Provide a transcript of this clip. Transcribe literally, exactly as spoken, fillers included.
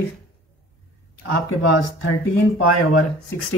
आपके पास thirteen pi over sixteen.